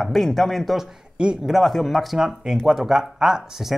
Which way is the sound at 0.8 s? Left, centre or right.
Centre.